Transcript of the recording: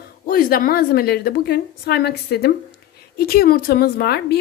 O yüzden malzemeleri de bugün saymak istedim. 2 yumurtamız var.